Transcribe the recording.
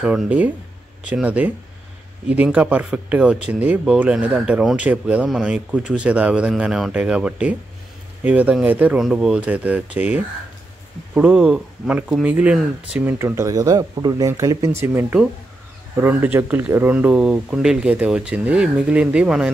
చూడండి చిన్నది, ఇది ఇంకా పర్ఫెక్ట్గా వచ్చింది బౌల్ అనేది. అంటే రౌండ్ షేప్ కదా, మనం ఎక్కువ చూసేది ఆ విధంగానే ఉంటాయి కాబట్టి ఈ విధంగా అయితే రెండు బౌల్స్ అయితే వచ్చాయి. ఇప్పుడు మనకు మిగిలిన సిమెంట్ ఉంటుంది కదా, ఇప్పుడు నేను కలిపిన సిమెంటు రెండు జగ్గులకి రెండు కుండీలకి అయితే వచ్చింది. మిగిలింది మనం.